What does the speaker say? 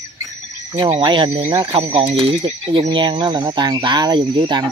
Nhưng mà ngoại hình thì nó không còn gì, cái dung nhan nó là nó tàn tạ, nó dùng chữ tàn.